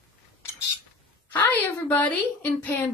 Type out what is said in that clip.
Hi, everybody in Pan.